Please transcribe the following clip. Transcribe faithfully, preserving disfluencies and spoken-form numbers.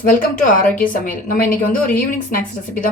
Welcome to ஆரோக்கிய சமையல். நம்ம இன்னைக்கு வந்து ஒரு evening snacks recipe தான்.